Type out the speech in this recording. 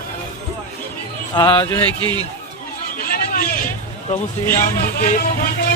जो है कि प्रभु श्री राम जी के।